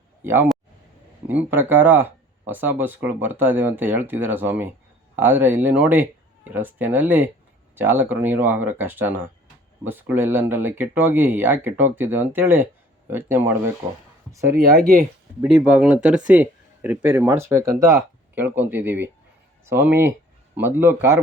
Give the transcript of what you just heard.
ಯಾವ ನಿಮ್ಮ ಪ್ರಕಾರ ಹೊಸ ಬಸ್ಗಳು ಬರ್ತಾ ಇದ್ದಾವೆ ಅಂತ ಹೇಳ್ತಿದ್ದೀರ ಸ್ವಾಮಿ. ಆದರೆ ಇಲ್ಲಿ ನೋಡಿ, ರಸ್ತೆಯಲ್ಲಿ ಚಾಲಕರು ನಿರ್ವಾಹಕರ ಕಷ್ಟನ. ಬಸ್ಗಳು ಎಲ್ಲಂದ್ರಲ್ಲಿ ಕೆಟ್ಟೋಗಿ ಯಾಕೆ ಕೆಟ್ಟೋಗ್ತಿದ್ದಾವೆ ಅಂತೇಳಿ ಯೋಚನೆ ಮಾಡಬೇಕು. ಸರಿಯಾಗಿ ಬಿಡಿ ಭಾಗಗಳನ್ನ ತರಿಸಿ ರಿಪೇರಿ ಮಾಡಿಸ್ಬೇಕಂತ ಕೇಳ್ಕೊತಿದ್ದೀವಿ ಸ್ವಾಮಿ. ಮೊದಲು ಕಾರ್.